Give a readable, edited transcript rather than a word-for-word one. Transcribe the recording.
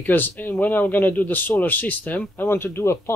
Because when I'm gonna do the solar system, I want to do a